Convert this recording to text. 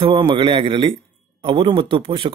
ಅಥವಾ ಮಗಳೇ ಆಗಿರಲಿ, ಅವರು ಮತ್ತು ಪೋಷಕರು.